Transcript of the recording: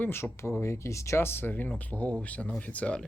Щоб якийсь час він обслуговувався на офіціалі.